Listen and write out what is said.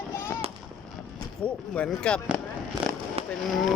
พลุเหมือนกับ เป็น